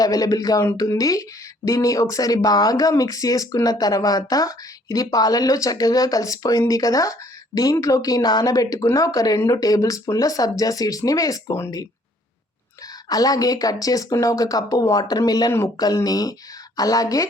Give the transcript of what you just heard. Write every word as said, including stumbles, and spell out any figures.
అవైలబుల్గా ఉంటుంది. దీన్ని ఒకసారి బాగా మిక్స్ చేసుకున్న తర్వాత ఇది పాలల్లో చక్కగా కలిసిపోయింది కదా. దీంట్లోకి నానబెట్టుకున్న ఒక రెండు టేబుల్ స్పూన్ల సబ్జా సీడ్స్ని వేసుకోండి. అలాగే కట్ చేసుకున్న ఒక cup water melon ముక్కల్ని, అలాగే.